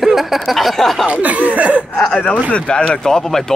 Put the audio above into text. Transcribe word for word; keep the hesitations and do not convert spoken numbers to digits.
Uh, that wasn't as bad as I thought, but my